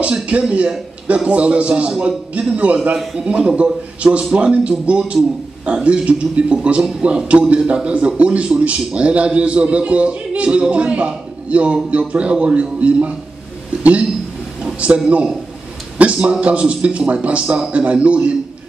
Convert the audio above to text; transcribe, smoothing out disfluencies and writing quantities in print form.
She came here, the confession she was giving me was that, woman of God, she was planning to go to these juju people because some people have told her that that's the only solution. Wayɛ n'adwene sɛ ɔbɛkɔ. So your member, your prayer warrior, Ima, he said no. This man comes to speak for my pastor, and I know him.